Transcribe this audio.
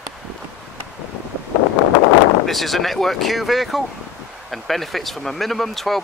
This is a Network Q vehicle and benefits from a minimum 12